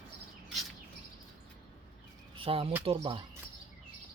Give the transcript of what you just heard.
Sa motor ba.